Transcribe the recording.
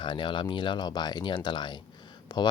หาแนวรับนี้แล้วเรา buy ไอ้นี่อันตราย เพราะว่า